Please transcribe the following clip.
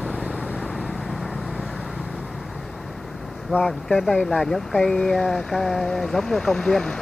Vâng, trên đây là những cây giống như công viên.